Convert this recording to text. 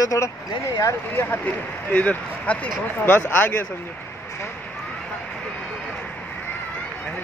थोड़ा। नहीं नहीं यार, ये हाथी इधर हाथी बस आ गया समझो।